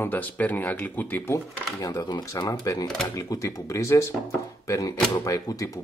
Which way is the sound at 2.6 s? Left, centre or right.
Left.